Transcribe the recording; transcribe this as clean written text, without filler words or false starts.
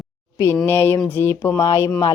പിന്നെയും ജീപ്പുമായി.